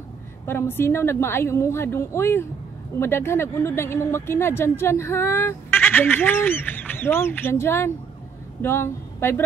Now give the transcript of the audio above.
Para masinaw nagmaayo imuha dong uy. Umadaghan nagunod ng imong makina dyan dyan ha. Dyan dyan. Dong, dyan dyan. Dong, 5.